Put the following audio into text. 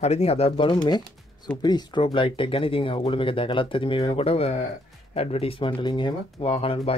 හරි, ඉතින් අද අපි බලමු මේ සුපිරි ස්ට්‍රෝබ් ලයිට් එක ගැන. ඉතින් ඔයගොල්ලෝ මේක දැකලත් ඇති මේ වෙනකොට ඇඩ්වර්ටයිස්මන්ට් වලින් එහෙම වාහන වල.